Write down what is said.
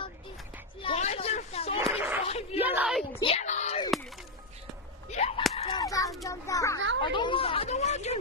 Why is there so many 5-year-olds? Yellow! Yellow! Yellow! Jump down, jump down. I don't want to get.